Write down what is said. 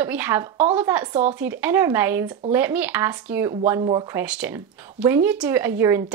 We have all of that sorted in our minds. Let me ask you one more question. When you do a urine